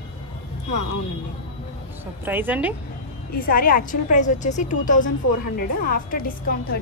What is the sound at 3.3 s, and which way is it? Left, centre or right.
A woman's voice, left.